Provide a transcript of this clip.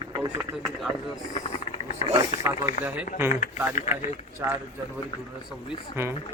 पाहू शकता की आज सकाळचे 7 वाजले आहे. तारीख आहे 4 जानेवारी 2026.